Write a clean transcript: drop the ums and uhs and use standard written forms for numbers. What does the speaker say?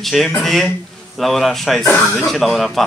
Decembrie, la ora 16, la ora 4.